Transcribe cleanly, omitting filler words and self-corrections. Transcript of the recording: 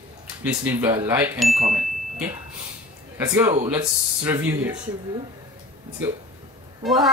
Please leave a like and comment. Okay? Let's go. Let's review here. Let's review. Let's go. Wow.